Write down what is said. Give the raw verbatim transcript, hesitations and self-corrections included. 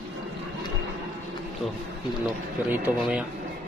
Ito, manok pirito mamaya.